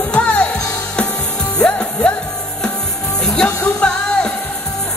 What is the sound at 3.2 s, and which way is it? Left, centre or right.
Music, left.